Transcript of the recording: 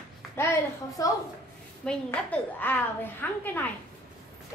Đây là khẩu súng. Mình đã tự hào về hắn cái này.